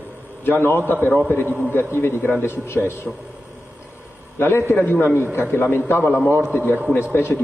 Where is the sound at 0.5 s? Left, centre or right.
Left.